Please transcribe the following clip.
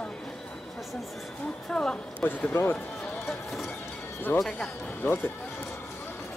Pa sam se skucala. Hoćete probati? Izvolite. Izvolite.